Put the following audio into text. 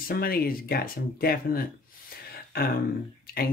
Somebody has got some definite